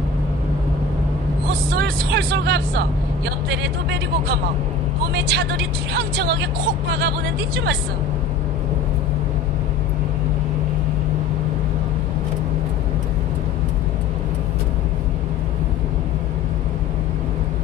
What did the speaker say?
헛솔 솔솔 갑서 옆대래도 베리고 거먹 봄에 차들이 투렁청하게 콕 박아보는 뒤주말씀.